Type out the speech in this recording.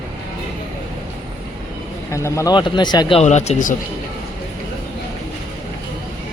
आणि मला वाटत नाही शाक गावलं आजच्या दिवसात.